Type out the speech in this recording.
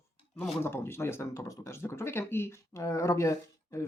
No mogłem zapomnieć, no jestem po prostu też zwykłym człowiekiem i robię.